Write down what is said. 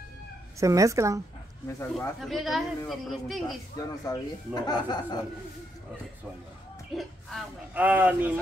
Se mezclan. Me salvaste. También porque a mí me iba a preguntar. Yo no sabía. No, asexual. Asexual. Ah, bueno. Animal.